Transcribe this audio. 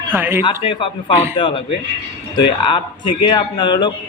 হ্যাঁ, 8 আপনি পাওয়ার দেওয়া লাগবে। তো এই 8 থেকে আপনার হলো।